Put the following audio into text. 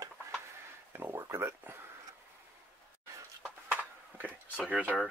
And we'll work with it. Okay, so here's our